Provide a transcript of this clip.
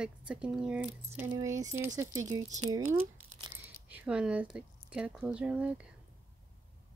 Like stuck in here. So anyways, here's a figure keyring. If you wanna like get a closer look.